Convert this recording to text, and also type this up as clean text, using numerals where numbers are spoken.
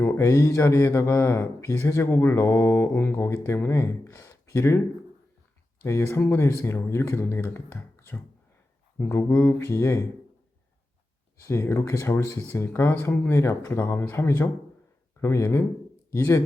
요 a 자리에다가 b 세제곱을 넣은 거기 때문에 b를 a의 3분의 1승이라고 이렇게 놓는 게 낫겠다. 그죠? 로그 b에 c 이렇게 잡을 수 있으니까 3분의 1이 앞으로 나가면 3이죠? 그러면 얘는 2제.